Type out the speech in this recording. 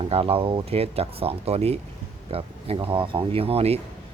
การเรา test จาก 2 ตัวนี้กับแอลกอฮอล์ของยี่ห้อนี้